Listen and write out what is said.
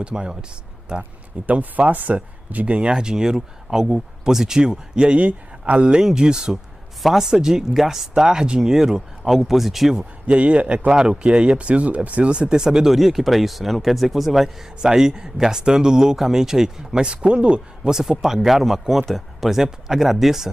Maiores, tá? Então faça de ganhar dinheiro algo positivo. E aí, além disso, faça de gastar dinheiro algo positivo. E aí, é claro que aí é preciso você ter sabedoria aqui para isso, né? Não quer dizer que você vai sair gastando loucamente aí. Mas quando você for pagar uma conta, por exemplo, agradeça.